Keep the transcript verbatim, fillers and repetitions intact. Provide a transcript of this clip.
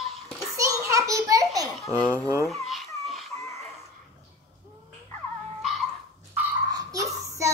It's saying happy birthday. Uh-huh. You're so